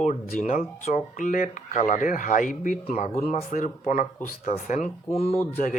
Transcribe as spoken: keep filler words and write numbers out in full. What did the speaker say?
Original chocolate কালারের hybrid মাগুর মাছের পোনা খুঁজতেছেন, কোনো জায়গায়।